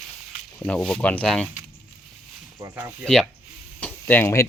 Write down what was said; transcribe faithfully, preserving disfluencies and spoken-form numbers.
คุณเอาอุปกรณ์สร้าง ก่อนสร้าง เพียบ แต่งมาเฮ็ด